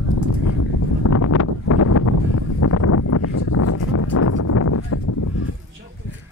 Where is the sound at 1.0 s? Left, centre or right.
Left.